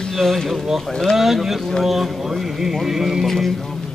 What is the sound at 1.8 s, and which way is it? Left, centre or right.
Music, centre.